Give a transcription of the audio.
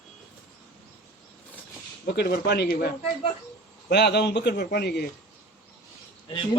बकेटभर पाणी घे भया. भया, जाऊन बकेटभर पाणी घे.